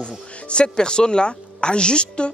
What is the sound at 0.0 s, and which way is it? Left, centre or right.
Music, left.